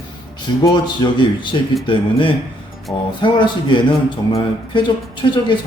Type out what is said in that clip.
주거 지역에 위치해 있기 때문에 생활하시기에는 정말 최적의.